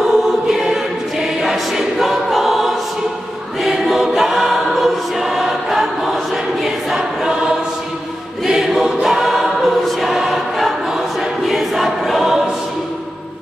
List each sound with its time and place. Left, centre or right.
0.0 s choir: centre
7.0 s choir: centre
11.1 s choir: centre